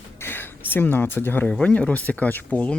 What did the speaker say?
17 гривень, розсікач полум'я.